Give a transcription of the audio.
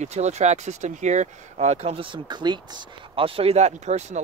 Utilitrack system here. Comes with some cleats. I'll show you that in person a